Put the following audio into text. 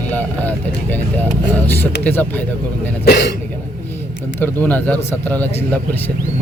त्या ठिकाणी त्या सत्तेचा फायदा करून देण्याचा प्रयत्न केला. नंतर 2017ला जिल्हा परिषद.